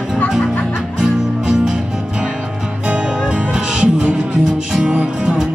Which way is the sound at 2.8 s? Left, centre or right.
Right.